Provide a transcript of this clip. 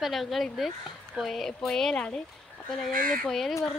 അപ്പം ഞങ്ങളിന്ന് പുഴയിലാണ്. അപ്പോൾ ഞങ്ങളിന്ന് പുഴയിൽ.